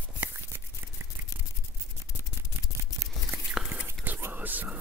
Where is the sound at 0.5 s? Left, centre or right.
Right.